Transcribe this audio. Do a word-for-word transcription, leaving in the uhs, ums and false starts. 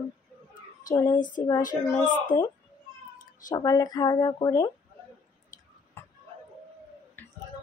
চলে এসেছি বাসন মাজতে সকালে খাওয়া দাওয়া করে।